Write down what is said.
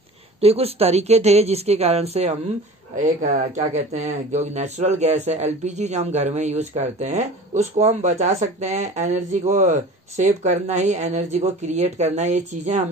तो ये कुछ तरीके थे जिसके कारण से हम एक क्या कहते हैं, जो नेचुरल गैस है एलपीजी जो हम घर में यूज करते हैं उसको हम बचा सकते हैं। एनर्जी को सेव करना ही, एनर्जी को क्रिएट करना, ये चीज़ें हम।